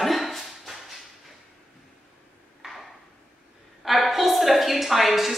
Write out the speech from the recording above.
I pulse it a few times just